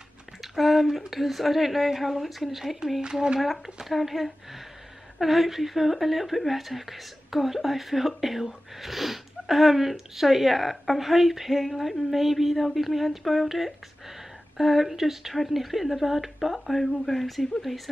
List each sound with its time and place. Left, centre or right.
0.4 s speech: centre
3.0 s speech: centre
3.3 s speech: centre